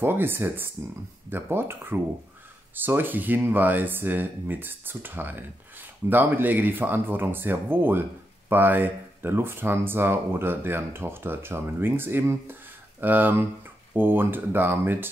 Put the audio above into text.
Vorgesetzten der Bordcrew solche Hinweise mitzuteilen. Und damit läge die Verantwortung sehr wohl bei der Lufthansa oder deren Tochter Germanwings eben. Und damit